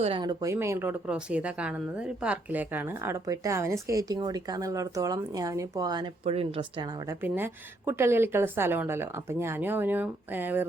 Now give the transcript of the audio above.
ദൂരം അങ്ങോട്ട് പോയി main road cross ചെയ്താൽ കാണുന്നത് ഒരു പാർക്കിലേക്കാണ്. അവിടെ പോയിട്ട് അവന് സ്കേറ്റിംഗ് ഓടിക്കാന്നുള്ളിടത്തോളം അവന് പോകാൻ എപ്പോഴും ഇൻട്രസ്റ്റാണ് അവിടെ. പിന്നെ കുട്ടികൾ കളിക്കാനുള്ള സ്ഥലമുണ്ടല്ലോ. അപ്പം ഞാനും അവനും വെറുതെ.